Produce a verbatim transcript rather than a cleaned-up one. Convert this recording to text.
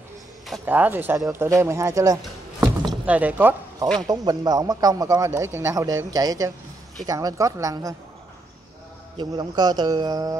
Tất cả thì xài được từ D mười hai trở lên. Đây đề cốt, khỏi cần tốn bình mà ông mất công mà con để chừng nào đề cũng chạy hết trơn, chỉ cần lên cốt một lần thôi. Dùng động cơ từ.